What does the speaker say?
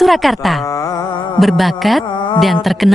Surakarta. Berbakat dan terkenal.